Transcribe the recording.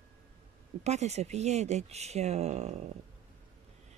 Poate să fie, deci,